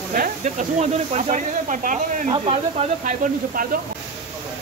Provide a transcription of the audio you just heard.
હે? તે કશું વાંધો નહીં, પડી જાય. હા, પાડ દો, પાડ દો, ફાઈબરનું છે, પાડ દો.